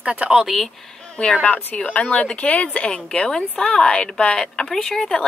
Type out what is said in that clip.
Got to Aldi. We are about to unload the kids and go inside, but I'm pretty sure that